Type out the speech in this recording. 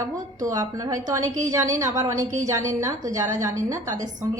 তো আপনারা হয়তো অনেকেই জানেন, আবার অনেকেই জানেন না। তো যারা জানেন না তাদের সঙ্গে।